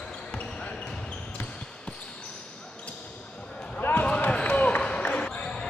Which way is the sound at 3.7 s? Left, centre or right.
Left.